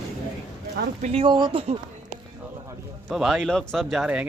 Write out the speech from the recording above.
तो भाई लोग सब जा रहे हैं।